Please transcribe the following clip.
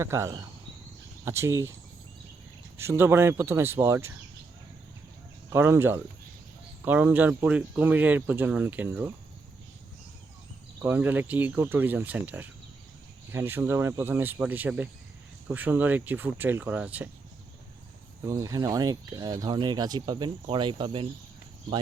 সকাল আছি সুন্দরবনের প্রথম স্পট করমজল। করমজল কুমিরের প্রজনন কেন্দ্র। করমজল একটি eco tourism centre. এখানে সুন্দরবনের প্রথম স্পট হিসেবে খুব সুন্দর একটি ফুড ট্রেল করা আছে এবং এখানে অনেক ধরনের গাছই পাবেন, কড়াই পাবেন।